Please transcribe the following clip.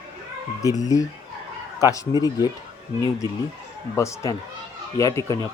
Delhi Kashmiri gate, new Delhi bus stand या ठिकाणी.